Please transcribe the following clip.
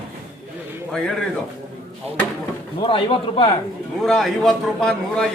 ಹೇಳ್ರಿ ಇದು. 150 ರೂಪಾಯಿ. 150 ರೂಪಾಯಿ, 100.